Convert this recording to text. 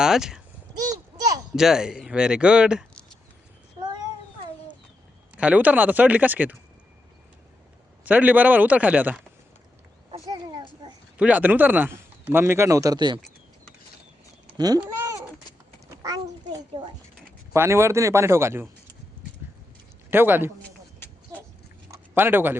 आज जय. Very good. खाली उतर ना आता. चढली कस काय तू? चढली बरोबर, उतर खाली आता. तुझ्या हाताने उतर ना, मम्मीकडनं उतरते. हम्म? पाणी वरती नाही, पाणी ठेव खाली, ठेव खाली, पाणी ठेव खाली.